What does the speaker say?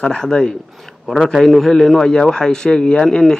Qaraxday. Wararka aynu helayno ayaa waxay sheegayaan in.